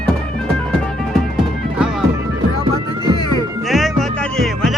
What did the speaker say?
આવો આવો. જય માતાજી. મજા.